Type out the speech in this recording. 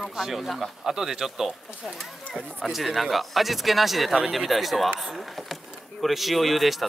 塩とか後でちょっとあっちでなんか味付けなしで食べてみたい人はこれ塩茹でした。